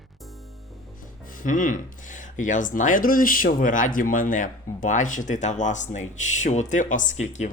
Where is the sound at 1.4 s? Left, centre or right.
Left.